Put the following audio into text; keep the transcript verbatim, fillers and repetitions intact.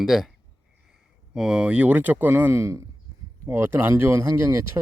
어, 이 오른쪽 거는 어떤 안 좋은 환경에 처해.